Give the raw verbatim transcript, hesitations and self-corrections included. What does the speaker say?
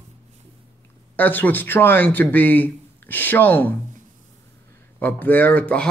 That's what's trying to be shown up there at the